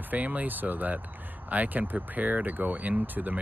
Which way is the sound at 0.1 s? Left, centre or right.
Right.